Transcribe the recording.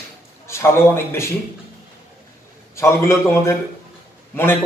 সালও অনেক বেশি। সালগুলো তোমাদের মনে।